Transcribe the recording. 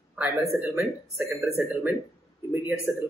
Primary settlement, secondary settlement, immediate settlement.